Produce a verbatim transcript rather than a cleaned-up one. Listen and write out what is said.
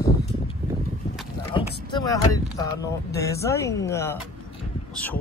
なんつってもやはりあのデザインが。